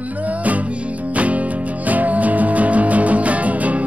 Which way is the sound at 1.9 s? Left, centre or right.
Right.